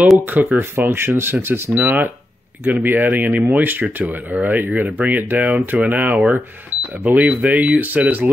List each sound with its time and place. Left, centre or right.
0.2 s speech: right
1.7 s speech: centre